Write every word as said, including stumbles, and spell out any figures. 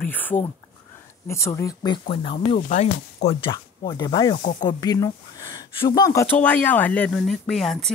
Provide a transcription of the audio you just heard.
Fóònù nítorí pé Queen Naomi ò báyàn kọjá, wọn ò dẹ̀ báyàn kọ́kọ́ bínú. Ṣùgbọ́n nǹkan tó wá yà wá lẹ́nu ni pé àǹtí.